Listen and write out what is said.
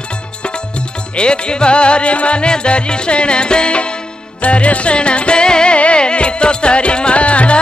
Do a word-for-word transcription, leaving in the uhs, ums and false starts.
एक बार मने दर्शन दे, दर्शन दे, नी तो तारी माला।